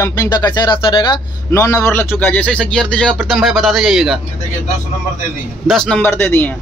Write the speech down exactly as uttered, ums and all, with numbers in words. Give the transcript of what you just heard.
Jumping तक ऐसा रास्ता रहेगा। नौ नंबर लग चुका है। जैसे जैसे गियर दीजिएगा प्रीतम भाई बताते जाइएगा। देखिए दस नंबर दे दिए, दस नंबर दे दिए।